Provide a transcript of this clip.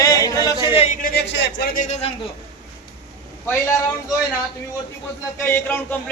इकडे लक्ष दे, इकडे लक्ष दे. परत एकदा सांगतो, पहिला राऊंड जो आहे ना, तुम्ही वरती पोहोचलात का एक राऊंड कंप्लीट.